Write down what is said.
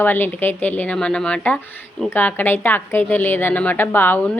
వాళ్ళ ఇంటికి అయితే వెళ్ళినాం అన్నమాట. ఇంకా అక్కడైతే అక్క అయితే లేదన్నమాట. బావును.